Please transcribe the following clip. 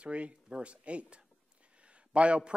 3, verse 8. By